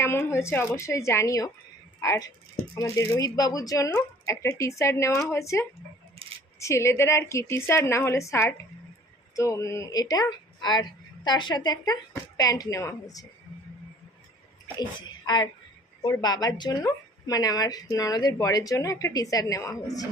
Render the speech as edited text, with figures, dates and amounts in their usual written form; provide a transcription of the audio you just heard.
কেমন হয়েছে অবশ্যই জানিও। আর আমাদের রোহিত বাবুর জন্য একটা টি শার্ট নেওয়া হয়েছে, ছেলেদের আর কি টি শার্ট না হলে শার্ট, তো এটা আর তার সাথে একটা প্যান্ট নেওয়া হয়েছে এই যে। আর ওর বাবার জন্য, মানে আমার ননদের বরের জন্য একটা টি শার্ট নেওয়া হয়েছে।